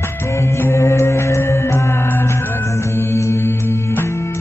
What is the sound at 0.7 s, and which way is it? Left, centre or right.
Music, left.